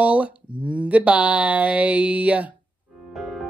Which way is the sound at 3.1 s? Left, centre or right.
Centre.